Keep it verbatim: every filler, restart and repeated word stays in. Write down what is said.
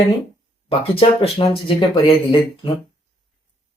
आणि बाकीच्या प्रश्नांचे जे काही पर्याय दिलेत ना.